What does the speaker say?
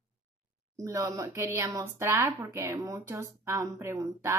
Lo quería mostrar porque muchos han preguntado.